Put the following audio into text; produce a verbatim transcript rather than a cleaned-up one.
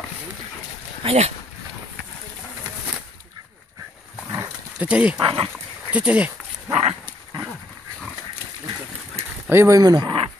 Ayo. Cuci, cuci. Ayo, boy mana?